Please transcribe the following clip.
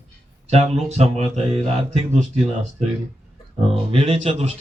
चार लोक सांभाळता येईल, आर्थिक दृष्टीनं असतील, वेळेच्या दृष्टीनं.